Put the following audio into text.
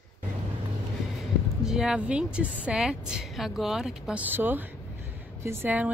Dia 27, agora que passou, fizeram